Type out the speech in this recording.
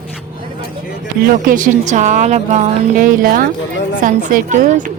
Location చాలా బాగుండే. ఇలా సన్సెట్.